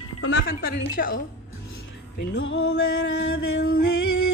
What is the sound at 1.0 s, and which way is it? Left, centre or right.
Speech, left.